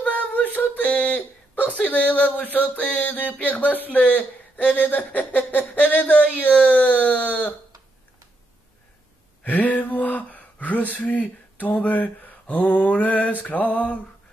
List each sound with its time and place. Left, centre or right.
0.0 s a sound: left
1.9 s music: left
3.0 s speech: left
6.7 s music: left
9.4 s speech: left